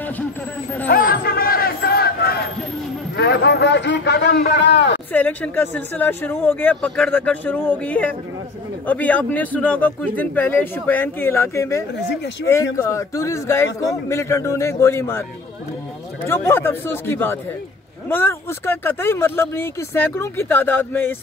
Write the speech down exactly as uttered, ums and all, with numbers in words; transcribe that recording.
हम तुम्हारे साथ हैं। महबूबा जी कदम बढ़ाओ। से इलेक्शन का सिलसिला शुरू हो गया, पकड़ धकड़ शुरू हो गई है। अभी आपने सुना होगा कुछ दिन पहले शोपियान के इलाके में एक टूरिस्ट गाइड को मिलिटेंटों ने गोली मार दी, जो बहुत अफसोस की बात है। मगर उसका कतई मतलब नहीं कि सैकड़ों की तादाद में इस।